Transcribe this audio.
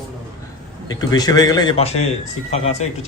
একটু বেশি হয়ে গেলে যে পাশে সিট ফাঁকা আছে, একটু।